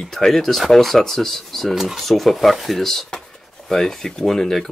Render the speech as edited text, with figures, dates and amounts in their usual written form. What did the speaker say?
Die Teile des Bausatzes sind so verpackt, wie das bei Figuren in der